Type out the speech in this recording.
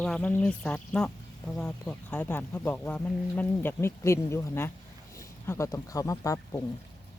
ว่ามันมีสัตว์เนาะ เพราะว่าพวกขายบ้านเขาบอกว่ามันอยากมีกลิ่นอยู่หั้นนะ เราก็ต้องเข้ามาปรับปรุง